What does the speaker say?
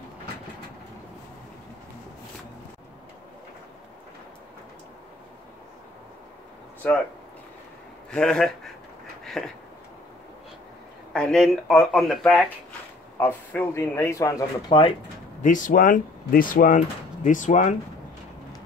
So, and then on the back, I've filled in these ones on the plate. This one, this one, this one.